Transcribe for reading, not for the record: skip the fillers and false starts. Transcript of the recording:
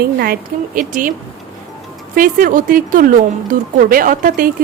Night cream এটি ফেসের অতিরিক্ত লোম দূর করবে, অর্থাৎ এই।